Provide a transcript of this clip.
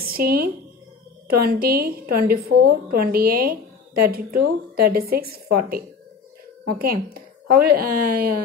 16, 20, 24, 28, 32, 36, 40. Okay, how?